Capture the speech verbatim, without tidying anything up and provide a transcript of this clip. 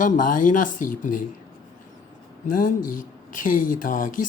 마이너스 이분의 일는 이케이 더하기.